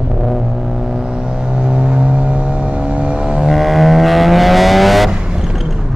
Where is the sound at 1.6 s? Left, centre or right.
Right.